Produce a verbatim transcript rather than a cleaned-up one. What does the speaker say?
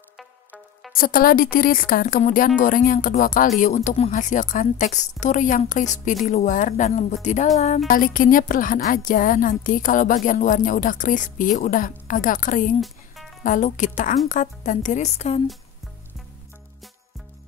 Setelah ditiriskan, kemudian goreng yang kedua kali untuk menghasilkan tekstur yang crispy di luar dan lembut di dalam. Balikinnya perlahan aja, nanti kalau bagian luarnya udah crispy, udah agak kering, lalu kita angkat dan tiriskan.